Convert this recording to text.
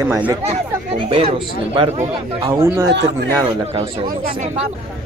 Eléctrico. Bomberos, sin embargo, aún no ha determinado la causa del incendio.